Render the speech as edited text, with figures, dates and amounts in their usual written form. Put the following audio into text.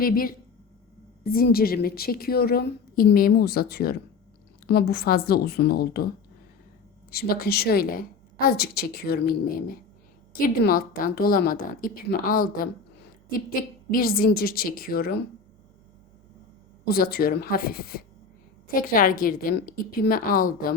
Bir zincirimi çekiyorum, ilmeğimi uzatıyorum. Ama bu fazla uzun oldu. Şimdi bakın şöyle azıcık çekiyorum ilmeğimi. Girdim alttan dolamadan ipimi aldım. Dipte bir zincir çekiyorum. Uzatıyorum hafif. Tekrar girdim, ipimi aldım.